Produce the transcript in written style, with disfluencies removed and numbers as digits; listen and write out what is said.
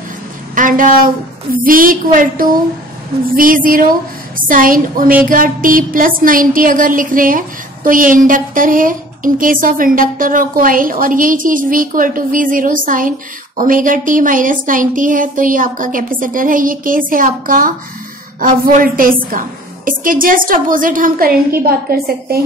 And V equal to V0 sine omega t plus 90 अगर लिख रहे हैं तो ये इंडक्टर है, in case of inductor और कॉइल। और यही चीज V equal to V0 sine omega t minus 90 है तो ये आपका कैपेसिटर है। ये केस है आपका वोल्टेज का। इसके जस्ट अपोजिट हम करंट की बात कर सकते हैं।